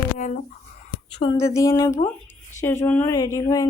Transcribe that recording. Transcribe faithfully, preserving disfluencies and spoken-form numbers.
গেল। সন্ধে দিয়ে নেব, সেজন্য রেডি হয়ে।